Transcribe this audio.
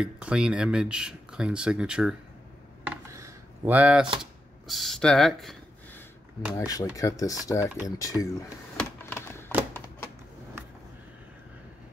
Clean image, clean signature. Last stack. I'm going to actually cut this stack in two.